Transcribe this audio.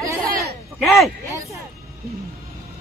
Okay.